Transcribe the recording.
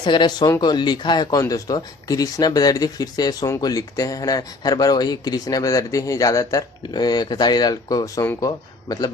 अगर सॉन्ग को लिखा है कौन दोस्तों, कृष्णा बेदर्दी फिर से सॉन्ग को लिखते हैं, है ना। हर बार वही कृष्णा बेदर्दी ही ज़्यादातर खेसारी लाल को सॉन्ग को मतलब।